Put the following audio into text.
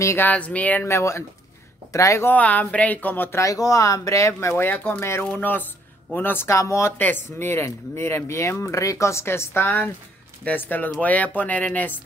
Amigas, miren, traigo hambre y como traigo hambre, me voy a comer unos camotes. Miren, miren, bien ricos que están. Los voy a poner en